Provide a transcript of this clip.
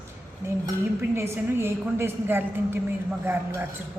నేను బియ్యం పిండి వేసాను, వేయకుండా వేసిన గారెలు తింటే మీరు మా గారెలు ఆశ్చర్యపోతారు.